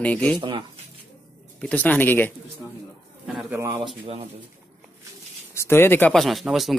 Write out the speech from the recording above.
Niki Setengah. 7,5 niki nggih. 7,5 niki lho. NRT lawas banget iki. Sedaya tiga pas, Mas, napa setunggal?